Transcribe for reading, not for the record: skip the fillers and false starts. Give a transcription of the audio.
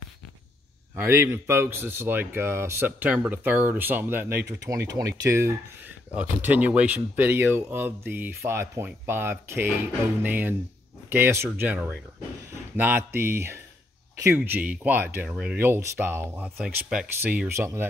All right, evening, folks. This is like September the 3rd or something of that nature, 2022. A continuation video of the 5.5K Onan gasser generator. Not the QG, quiet generator, the old style, I think Spec C or something of that.